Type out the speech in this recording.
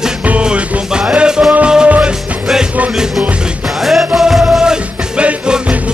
De boi, bumba é boi, vem comigo brincar, é boi, vem comigo.